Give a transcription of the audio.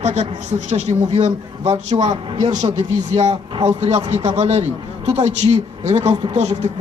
Tak jak wcześniej mówiłem, walczyła pierwsza dywizja austriackiej kawalerii. Tutaj ci rekonstruktorzy w tych